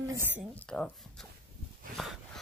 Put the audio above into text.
Think of.